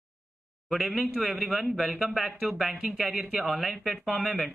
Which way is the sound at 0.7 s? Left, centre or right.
Centre.